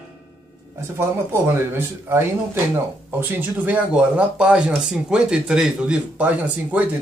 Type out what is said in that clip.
Aí você fala, mas pô, Vanderlei, mas aí não tem, não. O sentido vem agora. Na página 53 do livro, página 53,